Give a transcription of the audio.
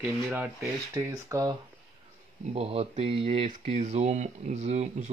Camera test है इसका, बहुत ही ये इसकी जूम।